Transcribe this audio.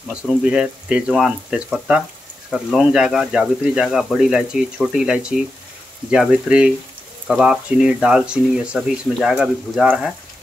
Mushroom भी है, तेजवान तेज़पत्ता, इसका लौंग जाएगा, जावित्री जाएगा, बड़ी इलायची, छोटी इलायची, जावित्री, कबाब चीनी, दाल चीनी, ये सभी इसमें जाएगा। अभी भुजा रहा है।